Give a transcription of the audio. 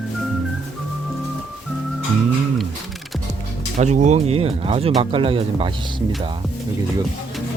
아주 우엉이 아주 맛깔나게 아주 맛있습니다. 여기 지금.